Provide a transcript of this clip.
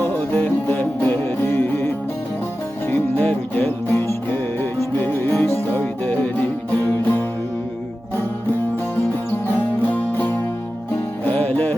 Adem'den beri kimler gelmiş geçmiş, say deli gönül. Hele.